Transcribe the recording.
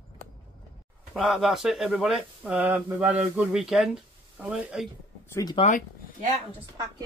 Right, that's it, everybody. We've had a good weekend. Are we, hey, sweetie pie? Yeah, I'm just packing.